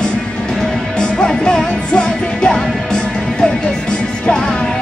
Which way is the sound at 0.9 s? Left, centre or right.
Centre.